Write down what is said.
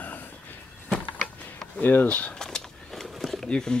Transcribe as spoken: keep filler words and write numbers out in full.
Is you can